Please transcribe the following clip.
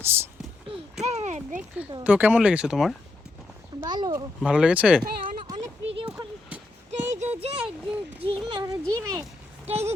হ্যাঁ, দেখছি তো। তো কেমন লেগেছে তোমার? ভালো। ভালো লেগেছে? হ্যাঁ, অনেক অনেক ভিডিও ওখানে স্টেজে যে জিমে।